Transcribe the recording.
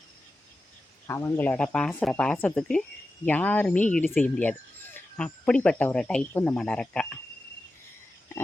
அவங்களோட பாசத்துக்கு யாருமே ஈடு செய்ய முடியாது. அப்படிப்பட்ட ஒரு டைப்பு இந்த மலரக்கா.